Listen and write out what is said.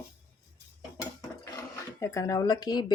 ಯಾಕಂದರೆ ಅವಲಕ್ಕಿ.